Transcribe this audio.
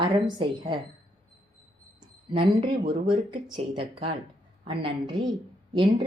அறம் செய்க. நன்றி ஒருவருக்குச் செய்தக்கால் அந்நன்றி என்று.